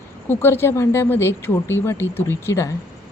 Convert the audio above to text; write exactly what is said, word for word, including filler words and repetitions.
कुकरच्या भांड्यामध्ये एक छोटी वाटी तुरीची डाळ.